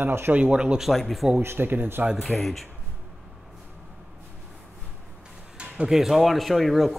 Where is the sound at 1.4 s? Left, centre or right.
Right.